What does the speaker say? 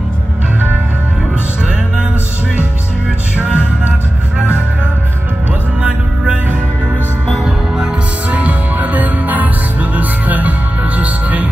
You were staring down the street 'cause you were trying not to crack up. It wasn't like a rain, it was more like a sea. I didn't ask for this pain, it just came.